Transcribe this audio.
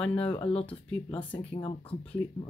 I know a lot of people are thinking I'm complete.